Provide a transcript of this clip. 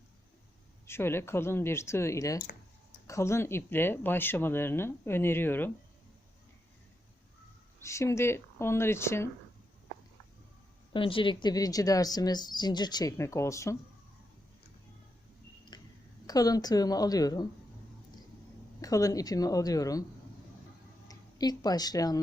Şöyle kalın bir tığ ile, kalın iple başlamalarını öneriyorum. Şimdi onlar için öncelikle birinci dersimiz zincir çekmek olsun. Kalın tığımı alıyorum. Kalın ipimi alıyorum. İlk başlayanlar